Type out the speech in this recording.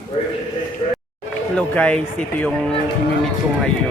Hello guys, ito yung imimit ko ngayon.